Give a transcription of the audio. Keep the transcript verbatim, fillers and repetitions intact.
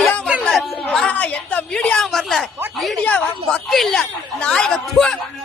வரல, ஆ, எந்த மீடியாவும் வரல. மீடியா வக்கு இல்ல. நாயக.